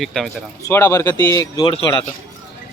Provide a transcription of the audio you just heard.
शकता मित्रांनो. सोडा बरं का, ती एक जोड सोडा तर.